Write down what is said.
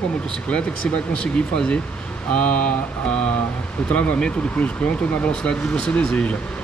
Com a motocicleta que você vai conseguir fazer o travamento do cruise control na velocidade que você deseja.